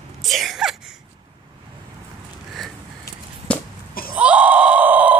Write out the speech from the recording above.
Oh!